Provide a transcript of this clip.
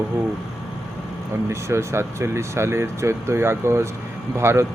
1947 সালের 14ই আগস্ট ভারত।